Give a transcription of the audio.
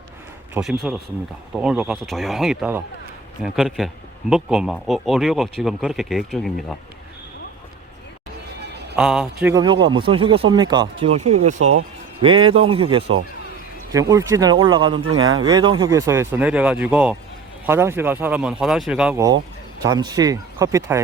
조심스럽습니다. 또 오늘도 가서 조용히 있다가 그렇게 먹고 막 오려고 지금 그렇게 계획 중입니다. 아, 지금 요거 무슨 휴게소입니까? 지금 휴게소 외동 휴게소. 지금 울진을 올라가는 중에 외동 휴게소에서 내려가지고 화장실 갈 사람은 화장실 가고 잠시 커피 타임.